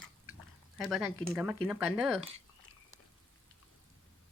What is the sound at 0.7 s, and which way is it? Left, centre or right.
Speech, centre.